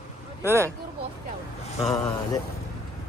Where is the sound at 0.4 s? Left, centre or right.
Centre.